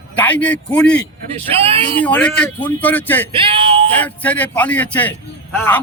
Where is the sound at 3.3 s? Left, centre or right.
Centre.